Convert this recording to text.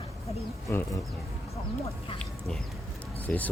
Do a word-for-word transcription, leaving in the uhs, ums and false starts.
พอดี อืมอืมอืม ของหมดค่ะ นี่ ส